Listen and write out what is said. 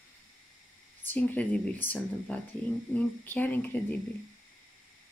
Deci incredibil ce s-a întâmplat, e chiar incredibil.